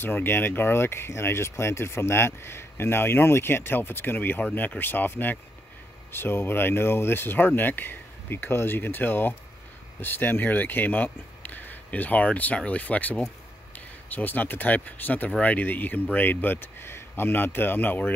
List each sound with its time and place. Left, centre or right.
0.0 s speech: left